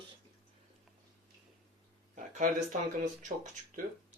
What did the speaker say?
Yani karides tankımız çok küçüktü.